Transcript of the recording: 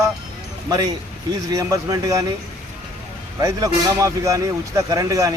మరి fee reimbursement కానీ, రైతులకు రుణమాఫీ కానీ, ఉచిత కరెంటు కానీ.